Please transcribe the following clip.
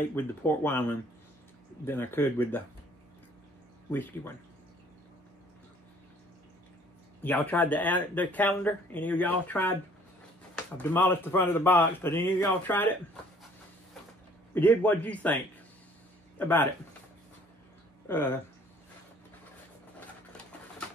With the port wine one than I could with the whiskey one. Y'all tried the calendar? Any of y'all tried? I've demolished the front of the box, but any of y'all tried it? If you did, what'd you think about it?